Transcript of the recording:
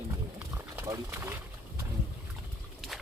마리수.